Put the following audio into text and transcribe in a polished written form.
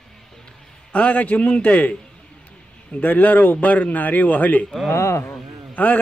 هغه چې مونږ ته د لر او بر نارې وهلې. هغه.